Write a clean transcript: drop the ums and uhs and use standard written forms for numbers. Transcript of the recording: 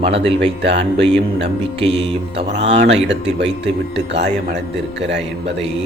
மனதில் வைத்த அன்பையும் நம்பிக்கையையும் தவறான இடத்தில் வைத்துவிட்டு காயமடைந்திருக்கிறாய் என்பதை.